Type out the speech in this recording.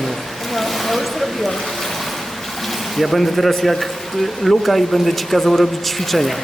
No, ja już zrobiłam. Ja będę teraz jak Luka i będę ci kazał robić ćwiczenia.